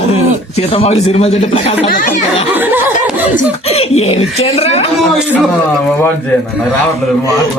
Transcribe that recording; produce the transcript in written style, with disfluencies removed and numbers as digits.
Seethamma cinema చెట్టు ప్రకాశ్ రాజ్ వస్తారు కదా. ఏమి ఇచ్చేయండిరా? వాడు చేయను, నాకు రావట్లేదు.